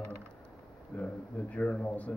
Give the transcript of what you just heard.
the journals.